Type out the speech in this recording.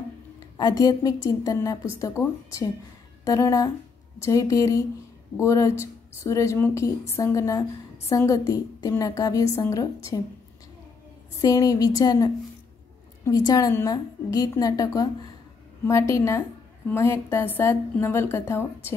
આધ્યાત્મિક ચિંતનના પુસ્તકો છે. તરણા, જયભેરી, ગોરજ, સૂરજમુખી, સંગના સંગતિ તેમના કાવ્ય સંગ્રહ છે. શેણી વિજાણંદમાં ગીત નાટક, માટીના મહેકતા સાદ નવલકથાઓ છે.